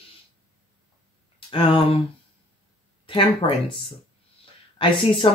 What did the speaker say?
Temperance. I see some.